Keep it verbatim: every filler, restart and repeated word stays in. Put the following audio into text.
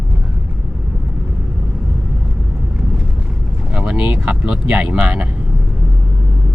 วันนี้ขับรถใหญ่มานะ